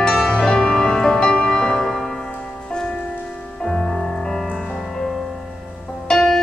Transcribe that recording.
(no speech)